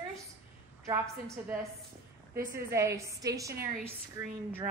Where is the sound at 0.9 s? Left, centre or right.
Centre.